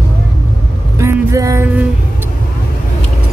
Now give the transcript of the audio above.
And then.